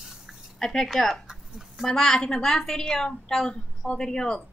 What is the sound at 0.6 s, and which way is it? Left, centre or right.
A woman's voice, centre.